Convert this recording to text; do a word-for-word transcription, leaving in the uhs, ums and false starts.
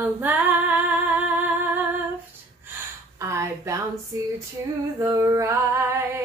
Left. I bounce you to the right.